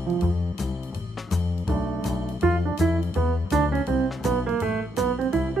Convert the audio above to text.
(no speech)